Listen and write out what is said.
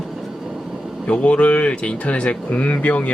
요거를 이제 인터넷에 공병이라고.